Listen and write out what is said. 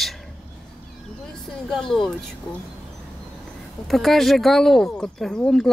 Высунь головочку. Покажи головку-то. Вон.